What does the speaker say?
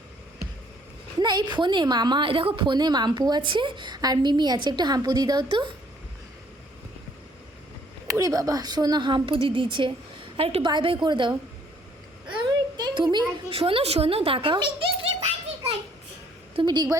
না, এই ফোনে মামা, দেখো ফোনে মাম্পু আছে আর মিমি আছে, একটু হাম্পু দিয়ে দাও তো। ওরে বাবা, সোনা হাম্পু দিয়ে দিয়েছে। আর একটু বাই বাই করে দাও। তুমি শোনো শোনো, তাকাও। তুমি ডিগবাজি।